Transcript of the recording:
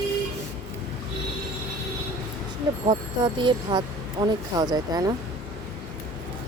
আসলে ভর্তা দিয়ে ভাত অনেক খাওয়া যায়, তাই না?